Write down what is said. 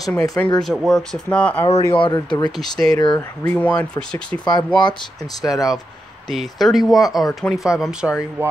My fingers, it works. If not, I already ordered the Ricki Stator Rewind for 65 watts instead of the 30 watt or 25, I'm sorry, watt.